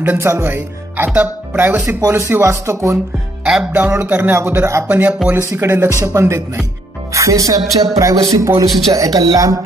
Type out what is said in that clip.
भांडण चालू आहे. आता प्रायव्हसी पॉलिसी वाचतो कोण? ॲप डाउनलोड करण्या अगोदर आपण या पॉलिसीकडे लक्ष पण देत नाही. फेस ॲपच्या प्रायव्हसी पॉलिसीच्या एका लांब.